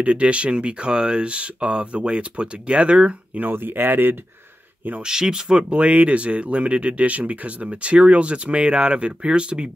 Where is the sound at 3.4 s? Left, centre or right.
Right.